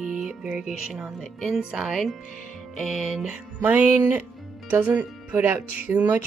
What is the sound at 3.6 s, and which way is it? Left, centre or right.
Speech, right.